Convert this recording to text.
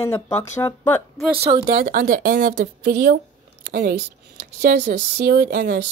In the box shop, but we'll show that on the end of the video. Anyways, she has a shield and a